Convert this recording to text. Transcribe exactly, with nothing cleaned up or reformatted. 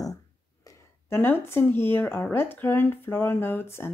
The notes in here are red currant, floral notes and